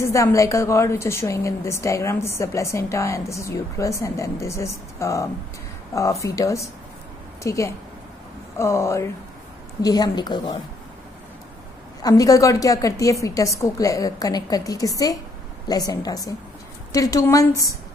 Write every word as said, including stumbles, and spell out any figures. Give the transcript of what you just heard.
Is the umbilical cord which is showing in this diagram. This is the placenta and this is uterus and then this is um, uh, fetus. ठीक है, और ये है umbilical cord. Umbilical cord क्या करती है? Foetus को connect करती है किससे? प्लेसेंटा से। Till two months.